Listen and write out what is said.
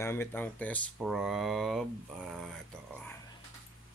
Gamit ang test probe, ito.